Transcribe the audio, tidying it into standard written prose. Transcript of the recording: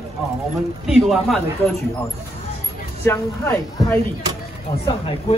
哦，我们丽如阿嬷的歌曲哦，《香海开里》哦，上海归。